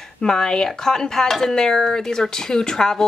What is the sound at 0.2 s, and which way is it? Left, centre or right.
Speech, left.